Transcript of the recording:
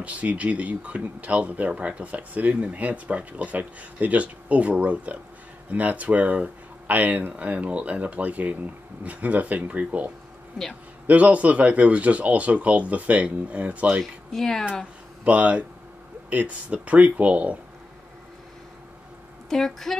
CG that you couldn't tell that they were practical effects. They didn't enhance practical effect, they just overwrote them. And that's where I end up liking the Thing prequel. Yeah. There's also the fact that it was just also called The Thing, and it's like... Yeah. But it's the prequel. There could